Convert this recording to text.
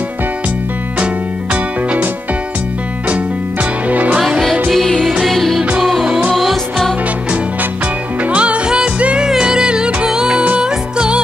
عهدير البوسطة، عهدير البوسطة.